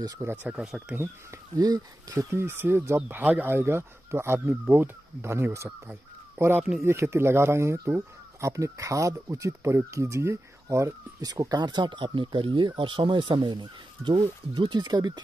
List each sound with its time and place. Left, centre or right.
0.2 s speech: right
0.5 s speech: centre
0.9 s speech: right
1.6 s speech: right
2.1 s speech: right
3.1 s speech: centre; by 15.1 s right